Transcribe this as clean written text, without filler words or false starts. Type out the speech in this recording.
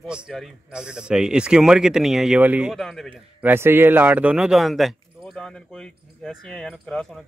बहुत प्यारी नागरी डब्बी। सही। इसकी उम्र कितनी है ये वाली? दो दांत है भैया। वैसे ये लाट दोनों दांत है? दो दांत, कोई ऐसी है यानी क्रॉस होना।